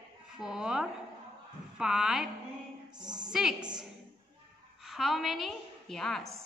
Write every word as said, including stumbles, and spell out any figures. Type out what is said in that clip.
Four, five, six. How many? Yes.